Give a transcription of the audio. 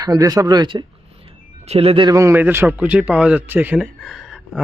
Dress up রয়েছে, ছেলেদের এবং মেয়েদের সব কিছুই পাওয়া যাচ্ছে এখানে।